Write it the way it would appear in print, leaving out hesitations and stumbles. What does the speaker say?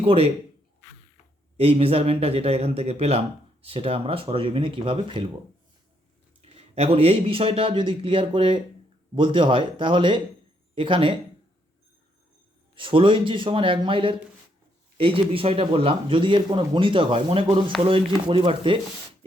করে এই মেজারমেন্টটা যেটা এখান থেকে পেলাম সেটা আমরা সরজমিনে কিভাবে ফেলব। এখন এই বিষয়টা যদি ক্লিয়ার করে বলতে হয় তাহলে এখানে 16 ইঞ্চি সমান 1 মাইলের এই যে বিষয়টা বললাম, যদি এর কোনো গুণিতক হয়, মনে করুন 16 ইঞ্চির পরিবর্তে।